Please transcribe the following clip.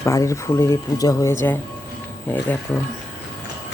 বাড়ির ফুলেরই পূজা হয়ে যায়। এই দেখো।